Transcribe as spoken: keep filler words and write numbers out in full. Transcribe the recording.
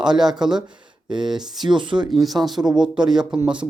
Alakalı e, C E O'su insansız robotları yapılması.